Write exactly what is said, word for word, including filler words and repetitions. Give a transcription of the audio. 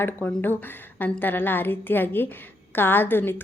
ಆಡಿಕೊಂಡು ಅಂತಾರಲ್ಲ, ಆ ರೀತಿಯಾಗಿ ಕಾದು ನಿಂತ್ಕೊಂಡು.